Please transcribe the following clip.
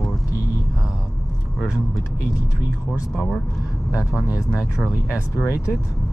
The version with 83 horsepower, that one is naturally aspirated.